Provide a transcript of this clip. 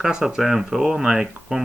Каса — це МФО, на якому